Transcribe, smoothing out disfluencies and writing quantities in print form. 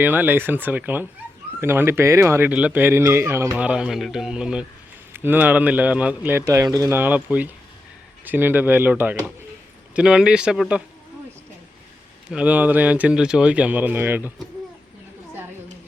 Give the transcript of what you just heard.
ചെയ്യണം, ലൈസൻസ് എടുക്കണം. പിന്നെ വണ്ടി പേര് മാറിയിട്ടില്ല, പേരിനി ആണ് മാറാൻ വേണ്ടിയിട്ട്. നമ്മളൊന്ന് ഇന്ന് നടന്നില്ല, കാരണം ലേറ്റ് ആയതുകൊണ്ട് ഇനി നാളെ പോയി ചിന്നുവിന്റെ പേരിലോട്ടാക്കണം. ചിന്നു വണ്ടി ഇഷ്ടപ്പെട്ടോ? അത് മാത്രമേ ഞാൻ ചിന്നു ചോദിക്കാൻ മറന്നു കേട്ടോ.